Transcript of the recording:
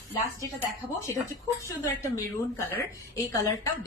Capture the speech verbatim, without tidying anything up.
Last যেটা দেখাবো সেটা হচ্ছে খুব সুন্দর একটা মেরুন কালার। এই কালারটাও।